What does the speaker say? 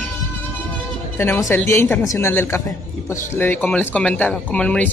Tenemos el Día Internacional del Café y pues como les comentaba, como el municipio